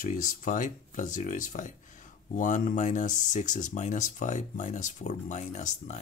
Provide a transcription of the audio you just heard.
3 is 5 plus 0 is 5. 1 minus 6 is minus 5, minus 4, minus 9.